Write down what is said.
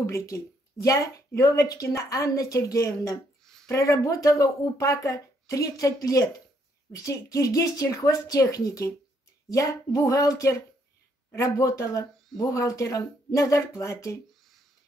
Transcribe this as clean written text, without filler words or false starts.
Республики. Я, Левочкина Анна Сергеевна, проработала у ПАКа 30 лет в Киргизсельхозтехнике. Я бухгалтер, работала бухгалтером на зарплате.